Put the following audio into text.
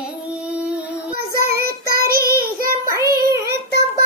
अफज़ल तरी है मर्तबा।